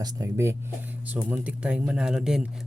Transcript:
Alas 9. So muntik tayong manalo din.